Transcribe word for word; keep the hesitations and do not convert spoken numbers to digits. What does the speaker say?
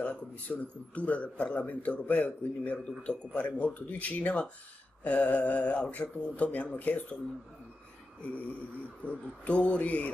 Della Commissione Cultura del Parlamento Europeo, e quindi mi ero dovuto occupare molto di cinema. Eh, a un certo punto mi hanno chiesto i, i produttori, i